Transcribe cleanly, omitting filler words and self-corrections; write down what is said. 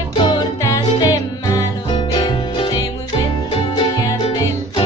Portaste mal o bien, sé muy bueno y haz el bien.